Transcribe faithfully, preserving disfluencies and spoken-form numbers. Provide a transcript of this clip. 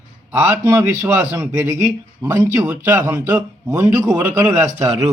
ఆత్మవిశ్వాసం పెరిగి మంచి ఉత్సాహంతో ముందుకు ఉరకలు వేస్తారు.